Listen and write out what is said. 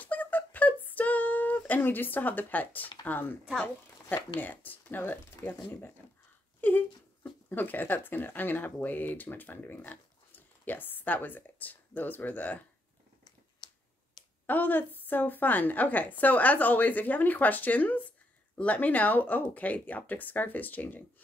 Look at the pet stuff. And we do still have the pet towel. Pet mitt. No, that we got the new bit. Okay, I'm gonna have way too much fun doing that. Yes, that was it. Those were the, oh, that's so fun. Okay, so as always, if you have any questions, let me know. Oh, okay, the optic scarf is changing.